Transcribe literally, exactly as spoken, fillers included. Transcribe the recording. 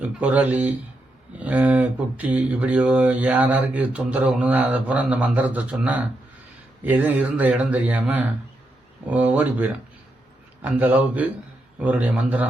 குரலி, குட்டி, இப்படி யார் யாருக்கு தொந்தரவு ஒன்று அதை அப்புறம் அந்த மந்திரத்தை சொன்னால் எதுவும் இருந்த இடம் தெரியாமல் ஓடி போயிடும். அந்த அளவுக்கு இவருடைய மந்திரம்.